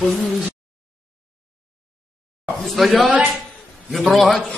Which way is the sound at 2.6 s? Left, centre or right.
Centre.